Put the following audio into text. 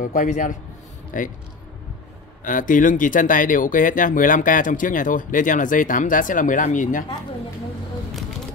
Quay video đi. Đấy. Kỳ lưng kỳ chân tay đều ok hết nhá. 15k trong chiếc này thôi. Lên cho em là dây 8, giá sẽ là 15.000 nhá.